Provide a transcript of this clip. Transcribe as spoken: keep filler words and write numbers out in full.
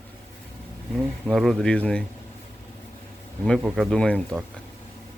Ну, народ різний. Ми поки думаємо так.